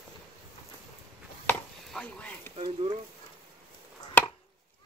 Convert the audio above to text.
Ay, güey. ¿Está bien duro?